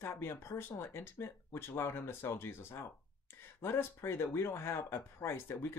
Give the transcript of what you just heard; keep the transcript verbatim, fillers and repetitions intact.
Stopped being personal and intimate, which allowed him to sell Jesus out. Let us pray that we don't have a price that we could